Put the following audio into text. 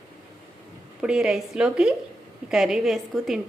ఇప్పుడు ఈ రైస్లోకి ఈ కర్రీ వేసుకు తింటే.